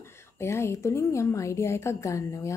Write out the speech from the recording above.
ඔයා ඒ තුලින් යම් අයිඩියා එකක් ගන්න. ඔයා.